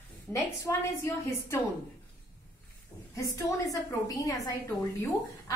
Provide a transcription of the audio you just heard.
Next one is your histone. Histone is a protein, as I told you.